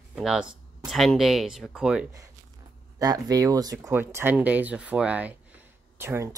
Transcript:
And that was 10 days record. That video was recorded 10 days before I turned